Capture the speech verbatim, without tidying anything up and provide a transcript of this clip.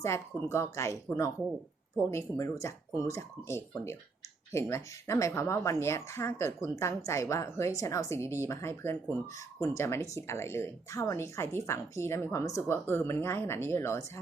Z คุณกอไก่ คุณนอคู่ พวกนี้คุณไม่รู้จัก คุณรู้จักคุณ A คนเดียว เห็นไหมนั่นหมายความว่าวันนี้ถ้าเกิดคุณตั้งใจว่าเฮ้ยฉันเอาสิ่งดีๆมาให้เพื่อนคุณ คุณจะไม่ได้คิดอะไรเลย ถ้าวันนี้ใครที่ฟังพี่แล้วมีความรู้สึกว่าเออมันง่ายขนาดนี้เลยเหรอใช่